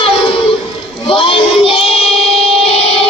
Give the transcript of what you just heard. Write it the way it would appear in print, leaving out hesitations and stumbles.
Vande.